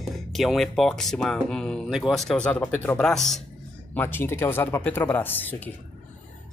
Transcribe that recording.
Que é um epóxi, um negócio que é usado para Petrobras. Uma tinta que é usada para Petrobras, isso aqui.